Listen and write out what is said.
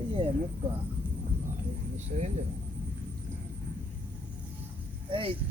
মুখটা এই।